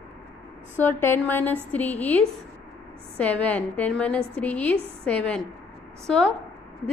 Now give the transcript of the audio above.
So 10 minus 3 is 7. 10 minus 3 is 7. So